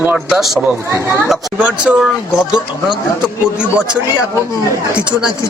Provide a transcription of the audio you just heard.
কুমার দাস সভাপতি। বছর গত আমাদের তো প্রতি বছরই এখন কিছু না কিছু।